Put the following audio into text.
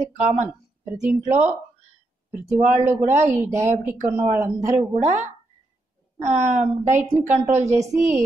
Common. ప్రతి ఇంట్లో ప్రతి వాళ్ళు కూడా ఈ డయాబెటిక్ ఉన్న వాళ్ళందరూ కూడా డైట్ని కంట్రోల్ చేసి.